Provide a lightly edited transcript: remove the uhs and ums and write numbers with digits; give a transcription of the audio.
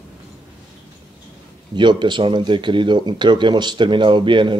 Yo personalmente he querido, creo que hemos terminado bien.